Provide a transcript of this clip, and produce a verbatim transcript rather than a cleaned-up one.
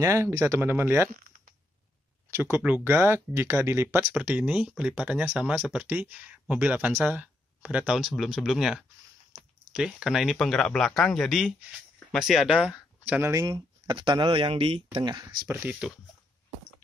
Bisa teman-teman lihat, cukup luga jika dilipat seperti ini. Pelipatannya sama seperti mobil Avanza pada tahun sebelum-sebelumnya. Oke, karena ini penggerak belakang, jadi masih ada channeling atau tunnel yang di tengah seperti itu.